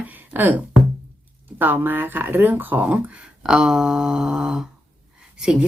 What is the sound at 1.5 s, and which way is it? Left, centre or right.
Speech, right.